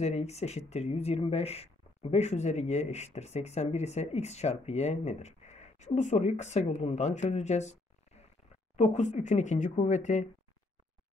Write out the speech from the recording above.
Üzeri x eşittir 125, 5 üzeri y eşittir 81 ise x çarpı y nedir? Şimdi bu soruyu kısa yolundan çözeceğiz. 9 3'ün ikinci kuvveti.